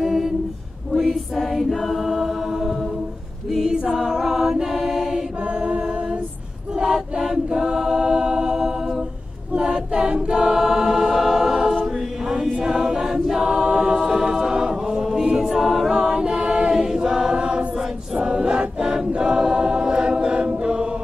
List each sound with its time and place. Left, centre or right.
0.0 s a capella: centre
0.9 s choir: centre
3.6 s choir: centre
5.5 s a capella: centre
6.8 s choir: centre